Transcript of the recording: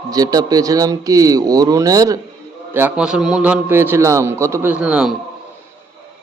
যেটা পেয়েছিলাম কি, অরুণের এক মাসের মূলধন পেয়েছিলাম। কত পেয়েছিলাম?